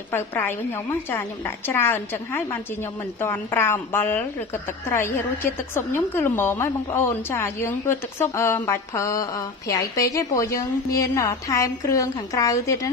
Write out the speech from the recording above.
ប៉ៅប្រៃរបស់ខ្ញុំចាខ្ញុំដាក់ច្រើនអញ្ចឹងហើយបានជាខ្ញុំមិនទាន់ប្រើអំបិលឬក៏ទឹកត្រីហើយរសជាតិទឹកស៊ុបខ្ញុំគឺល្មមហើយបងប្អូនចាយើងធ្វើទឹកស៊ុបមិនបាច់ប្រើប្រៃពេកទេព្រោះយើងមានថែមគ្រឿងខាងក្រៅទៀត។